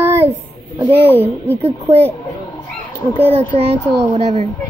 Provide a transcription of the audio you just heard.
Guys, okay, we could quit. Okay, the tarantula, whatever.